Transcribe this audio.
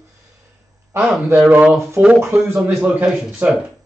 And there are 4 clues on this location. So,